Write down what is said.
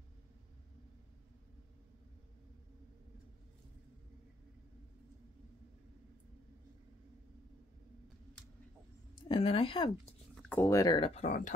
And then I have glitter to put on top.